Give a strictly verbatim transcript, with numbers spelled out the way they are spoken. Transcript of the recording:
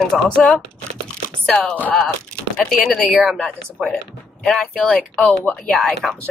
Also. So, uh, at the end of the year, I'm not disappointed. And I feel like, oh, well, yeah, I accomplished